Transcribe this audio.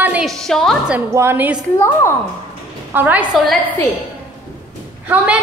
One is short and one is long. Alright, so let's see. How many?